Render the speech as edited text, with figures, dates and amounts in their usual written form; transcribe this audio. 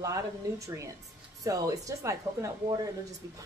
Lot of nutrients. So it's just like coconut water. It'll just be